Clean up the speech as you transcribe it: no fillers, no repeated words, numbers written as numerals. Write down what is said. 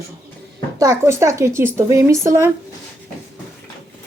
Так, ось так я тісто вимісила.